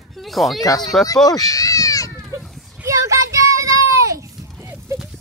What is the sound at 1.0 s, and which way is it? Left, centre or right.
Speech, left.